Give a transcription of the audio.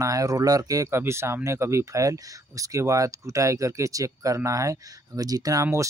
है रोलर के, कभी सामने कभी फैल। उसके बाद कुटाई करके चेक करना है। अगर जितना हम वो।